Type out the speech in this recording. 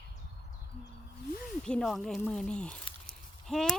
พี่น้องเอ้ย มื้อนี้แฮ